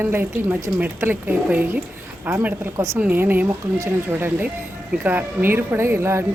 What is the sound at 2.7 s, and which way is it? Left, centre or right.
Speech, right.